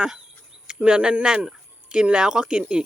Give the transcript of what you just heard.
เนื้อแน่นๆ กินแล้วก็กินอีก